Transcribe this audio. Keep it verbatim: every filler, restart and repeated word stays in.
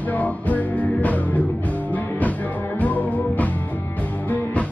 Your freedom, you need your room. Need.